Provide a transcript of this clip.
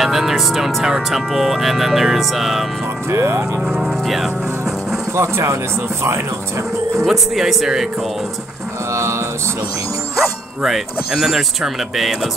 And then there's Stone Tower Temple, and then there's, Clocktown, you know. Yeah. Clocktown is the final temple. What's the ice area called? Snow Peak. Right. And then there's Termina Bay, and those